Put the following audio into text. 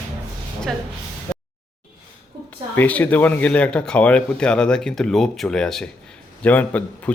চলো। পেস্ট্রির দোকান গেলে একটা খাবারের প্রতি আলাদা কিন্তু লোভ চলে আসে। যেমন।